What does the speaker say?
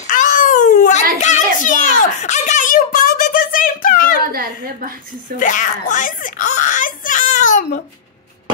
Oh, I got you! I got you both at the same time! Bro, that hitbox is so bad. That was awesome!